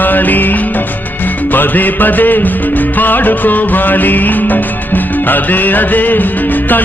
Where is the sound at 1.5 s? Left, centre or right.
Left.